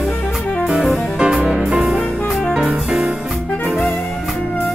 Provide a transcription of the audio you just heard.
(no speech)